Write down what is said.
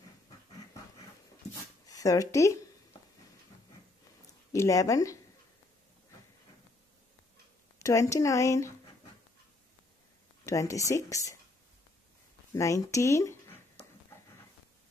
30, 11, 29, 26, 19.